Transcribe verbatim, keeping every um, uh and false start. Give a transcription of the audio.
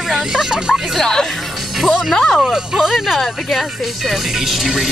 Is it off? Pull, no, pull in uh, the gas station.